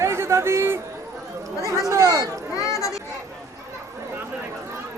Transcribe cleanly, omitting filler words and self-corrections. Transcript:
এই যে দাদি। হ্যাঁ দাদি।